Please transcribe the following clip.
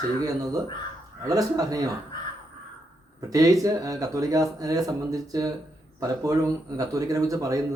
ചെയ്യുക എന്നത് വളരെ ശ്ലാഘനീയമാണ്. പ്രത്യേകിച്ച് കത്തോലിക്കരെ സംബന്ധിച്ച് പലപ്പോഴും കത്തോലിക്കരെ കുറിച്ച് പറയുന്നത്.